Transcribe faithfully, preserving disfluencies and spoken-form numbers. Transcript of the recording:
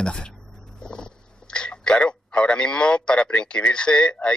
Hacer? Claro, ahora mismo para preinscribirse hay